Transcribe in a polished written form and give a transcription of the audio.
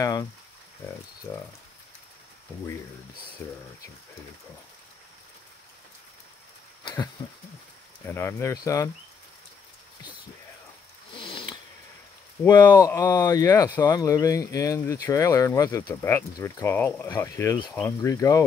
Down as weird sorts of people. And I'm their son? Yeah. Well, yes, I'm living in the trailer in what the Tibetans would call his hungry ghost.